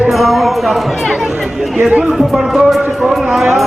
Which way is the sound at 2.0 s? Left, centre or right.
Centre.